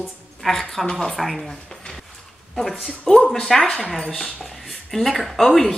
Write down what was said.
Eigenlijk gewoon nog wel fijner. Oh, wat is dit? Oeh, het massagehuis. Een lekker olietje.